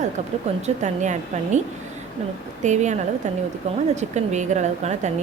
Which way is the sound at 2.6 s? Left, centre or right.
Right.